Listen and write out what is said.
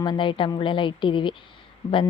ಐಟಮ್ಗಳೆಲ್ಲ ಇಟ್ಟಿದ್ದೀವಿ. ಬಂದು.